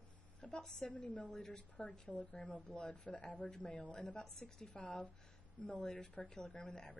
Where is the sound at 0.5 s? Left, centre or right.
Centre.